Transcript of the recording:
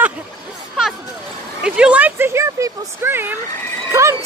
Possibly. If you like to hear people scream, come